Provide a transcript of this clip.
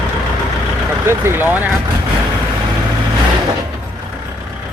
ขับเคลื่อน4ล้อนะครับ